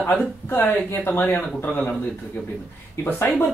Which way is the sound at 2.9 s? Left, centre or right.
Left.